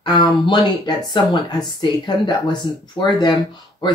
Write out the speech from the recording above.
Money that someone has taken that wasn't for them, or